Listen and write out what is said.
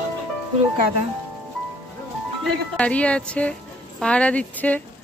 পুরো কাদা। দাঁড়িয়ে আছে, পাহারা দিচ্ছে।